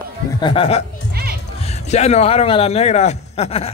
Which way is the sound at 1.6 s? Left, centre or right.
Left.